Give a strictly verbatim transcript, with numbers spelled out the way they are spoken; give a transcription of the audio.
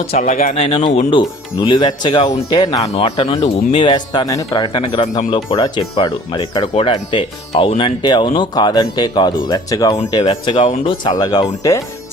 చల్లగానైనను ఉండు, నులివెచ్చగా ఉంటే నా నోట నుండి ఉమ్మి వేస్తానని ప్రకటన గ్రంథంలో కూడా చెప్పాడు. మరి ఇక్కడ కూడా అంతే, అవునంటే అవును, కాదంటే కాదు. వెచ్చగా ఉంటే వెచ్చగా ఉండు, చల్లగా ఉంటే.